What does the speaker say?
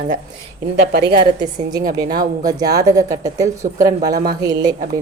இந்த பரிகாரத்தை செஞ்சிங்க அப்படின்னா உங்கள் ஜாதக கட்டத்தில் சுக்கிரன் பலமாக இல்லை.